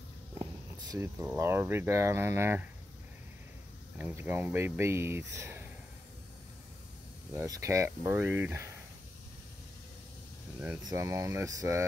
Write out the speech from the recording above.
See the larvae down in there? There's gonna be bees. That's cat brood. And then some on this side.